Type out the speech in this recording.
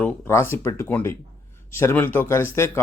రాసి పెట్టుకోండి. షర్మిలతో కలిస్తే.